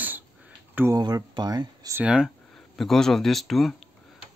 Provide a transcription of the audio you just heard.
2 over pi. So here, because of this 2,